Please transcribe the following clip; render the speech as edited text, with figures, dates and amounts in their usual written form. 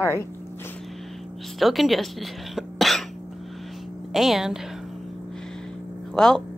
Sorry. Still congested. And, well,